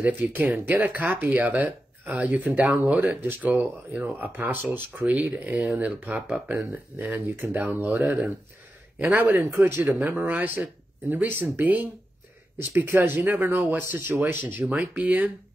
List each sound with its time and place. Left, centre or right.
0.0 s speech: right
5.0 s speech: centre; by 9.9 s right
9.9 s speech: right